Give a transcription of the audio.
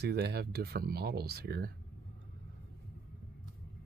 See, they have different models here.